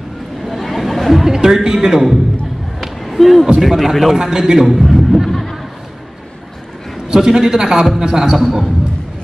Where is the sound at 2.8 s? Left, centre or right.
Centre.